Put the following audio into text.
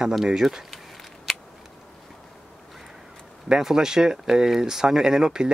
Da mevcut. Ben flash'ı Sanyo Eneloop pille.